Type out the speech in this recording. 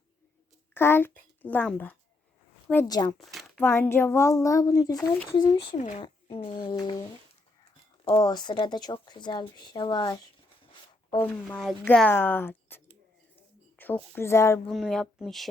Kalp, lamba ve cam. Bence vallahi bunu güzel çizmişim yani. O sırada çok güzel bir şey var. Oh my God. Çok güzel bunu yapmışım.